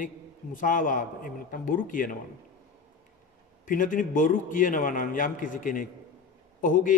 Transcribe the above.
මුසාවාද එහෙම නැත්නම් බොරු කියනවා නම්, පින්නතුනි බොරු කියනවා නම් යම් කිසි කෙනෙක් ඔහුගේ